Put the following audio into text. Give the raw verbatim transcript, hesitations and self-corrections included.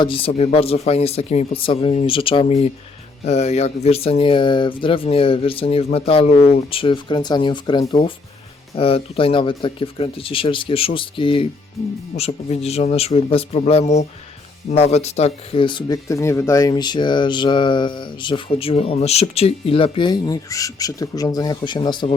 Radzi sobie bardzo fajnie z takimi podstawowymi rzeczami, e, jak wiercenie w drewnie, wiercenie w metalu czy wkręcaniem wkrętów. E, Tutaj nawet takie wkręty ciesielskie, szóstki, muszę powiedzieć, że one szły bez problemu. Nawet tak subiektywnie wydaje mi się, że, że wchodziły one szybciej i lepiej niż przy tych urządzeniach osiemnasto.